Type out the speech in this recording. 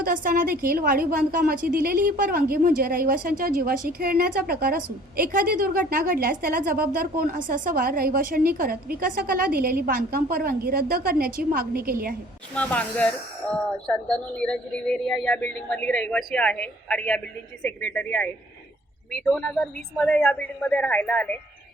असताना देखील वाढीव बांधकामाची दिलेली ही परवानगी म्हणजे रहिवाशांच्या जीवाशी खेळण्याचा प्रकार असून एखादी दुर्घटना घडल्यास त्याला जबाबदार कोण असा सवाल रहिवाशांनी करत विकासकाला दिलेली बांधकाम परवानगी रद्द करण्याची मागणी केली आहे. सुषमा बांगर, शंतनू नीरज रिवेरिया या बिल्डिंगमधली रहिवासी आहे आणि या बिल्डिंगची सेक्रेटरी आहे. मी 2020मध्ये या बिल्डिंगमध्ये राहायला आले.